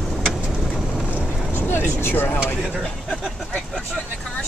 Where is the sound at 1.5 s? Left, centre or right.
Left.